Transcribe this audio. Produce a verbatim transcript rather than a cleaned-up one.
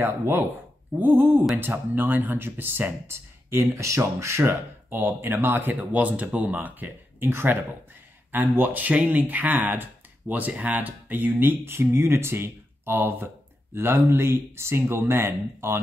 Whoa, woohoo, went up nine hundred percent in a 熊市, or in a market that wasn't a bull market. Incredible. And what Chainlink had was it had a unique community of lonely single men on.